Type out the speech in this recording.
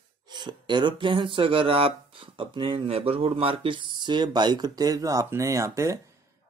Aeroplanes अगर आप अपने नेबरहुड मार्केट से बाई करते हैं तो आपने यहाँ पे।